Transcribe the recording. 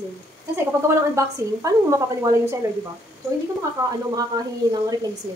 Kasi kapag walang unboxing, paano mo mapapaniwala yung seller, di ba? So, hindi ka makakahingi ng replacement.